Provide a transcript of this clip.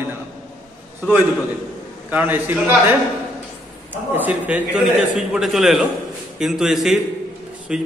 দিলাম, শুধু ওই দুটোকে, কারণ এসির মধ্যে এসির ফেজ তো নিচে সুইচ বোর্ডে চলে এলো, কিন্তু এসির সুইচ।